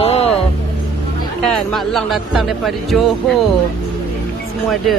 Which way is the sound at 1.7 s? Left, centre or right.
Centre.